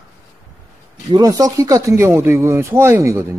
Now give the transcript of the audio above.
이런 서킷 같은 경우도 이건 소아용이거든요.